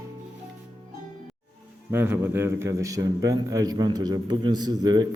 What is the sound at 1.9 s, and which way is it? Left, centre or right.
A man's voice, centre.